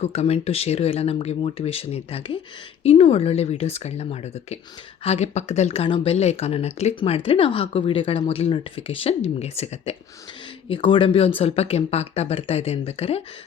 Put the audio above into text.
Comment, share ಎಲ್ಲ ನಮಗೆ motivation ಇದ್ದಾಗೆ ಇನ್ನೂ ಒಳ್ಳೊಳ್ಳೆ ವೀಡಿಯೋಸ್ಗಳನ್ನ ಮಾಡೋದಕ್ಕೆ. ಹಾಗೆ ಪಕ್ಕದಲ್ಲಿ ಕಾಣೋ ಬೆಲ್ ಐಕಾನನ್ನು ಕ್ಲಿಕ್ ಮಾಡಿದ್ರೆ ನಾವು ಹಾಕೋ ವೀಡಿಯೋಗಳ ಮೊದಲು ನೋಟಿಫಿಕೇಷನ್ ನಿಮಗೆ ಸಿಗುತ್ತೆ. ಈ ಗೋಡಂಬಿ ಒಂದು ಸ್ವಲ್ಪ ಕೆಂಪಾಗ್ತಾ ಬರ್ತಾ ಇದೆ ಅನ್ಬೇಕಾದ್ರೆ.